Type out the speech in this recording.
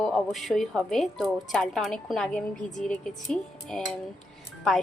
অবশ্যই হবে। তো চালটা অনেকক্ষণ আগে আমি ভিজিয়ে রেখেছি। পায়েস।